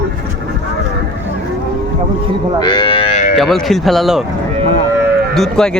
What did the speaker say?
কেবল খিল ফেলালো। দুধ কয়?